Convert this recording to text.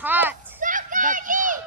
Hot.